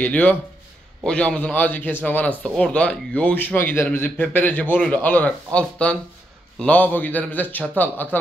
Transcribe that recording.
Geliyor. Ocağımızın acil kesme vanası da orada. Yoğuşma giderimizi peperece boruyla alarak alttan lavabo giderimize çatal atarak.